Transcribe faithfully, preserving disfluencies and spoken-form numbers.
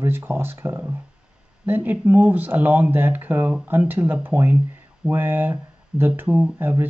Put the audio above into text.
Cost curve. Then it moves along that curve until the point where the two average